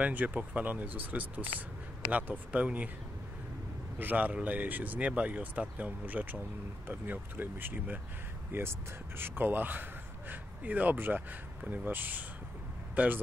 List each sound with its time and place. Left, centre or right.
0.0 s speech: right
4.0 s speech: right